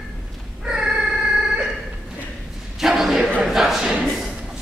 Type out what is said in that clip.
Cavalier Productions.